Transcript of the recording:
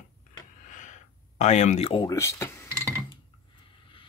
I am the oldest.